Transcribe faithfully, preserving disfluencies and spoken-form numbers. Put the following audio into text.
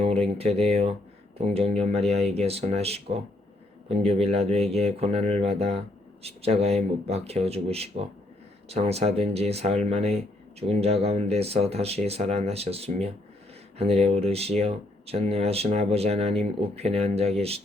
잉태되어 동정녀 마리아에게서 나시고 본디오 빌라도에게 고난을 받아 십자가에 못 박혀 죽으시고 장사된 지 사흘 만에 죽은 자 가운데서 다시 살아나셨으며 하늘에 오르시어 전능하신 아버지 하나님 우편에 앉아 계시다.